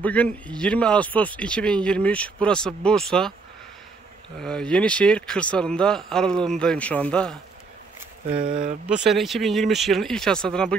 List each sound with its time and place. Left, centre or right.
0.0 s speech: centre
4.4 s speech: centre
8.3 s speech: centre
8.8 s speech: centre